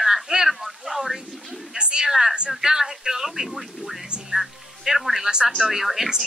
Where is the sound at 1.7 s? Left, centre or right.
Right.